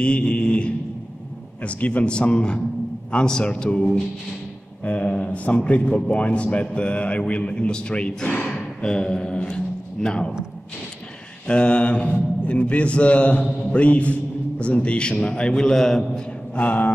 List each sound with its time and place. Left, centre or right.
0.0 s mantra: left
1.6 s a man's voice: left
4.8 s a man's voice: left
11.4 s a man's voice: left
16.5 s a sound: left